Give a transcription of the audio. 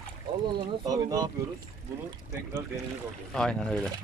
Allah Allah, nasıl oldu? Tabii Ne yapıyoruz? Bunu tekrar denize dalıyoruz. Aynen öyle.